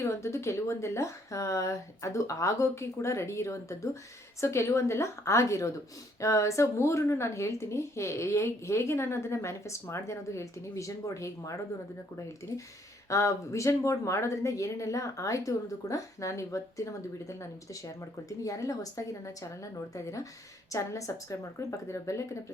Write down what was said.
ಇರುವಂಥದ್ದು, ಕೆಲವೊಂದೆಲ್ಲ ಅದು ಆಗೋಕ್ಕೆ ಕೂಡ ರೆಡಿ ಇರುವಂಥದ್ದು. ಸೊ ಕೆಲವೊಂದೆಲ್ಲ ಆಗಿರೋದು. ಸೊ ಮೂರನ್ನು ನಾನು ಹೇಳ್ತೀನಿ. ಹೇಗೆ ನಾನು ಅದನ್ನು ಮ್ಯಾನಿಫೆಸ್ಟ್ ಮಾಡಿದೆ ಅನ್ನೋದು ಹೇಳ್ತೀನಿ. ವಿಷನ್ ಬೋರ್ಡ್ ಹೇಗೆ ಮಾಡೋದು ಅನ್ನೋದನ್ನು ಕೂಡ ಹೇಳ್ತೀನಿ. ವಿಷನ್ ಬೋರ್ಡ್ ಮಾಡೋದ್ರಿಂದ ಏನೇನೆಲ್ಲ ಆಯಿತು ಅನ್ನೋದು ಕೂಡ ನಾನು ಇವತ್ತಿನ ಒಂದು ವಿಡಿಯೋದಲ್ಲಿ ನಾನು ನಿಮ್ಮ ಜೊತೆ ಶೇರ್ ಮಾಡ್ಕೊಳ್ತೀನಿ. ಯಾರೆಲ್ಲ ಹೊಸದಾಗಿ ನನ್ನ ಚಾನಲ್ನ ನೋಡ್ತಾ ಇದ್ದೀರಾ, ಚಾನಲ್ನ ಸಬ್ಸ್ಕ್ರೈಬ್ ಮಾಡ್ಕೊಳ್ಳಿ, ಪಕ್ಕದಿರೋ ಬೆಲ್ಲೈಕನ್ನ.